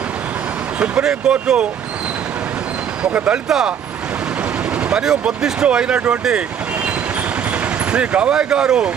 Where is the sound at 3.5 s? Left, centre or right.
Centre.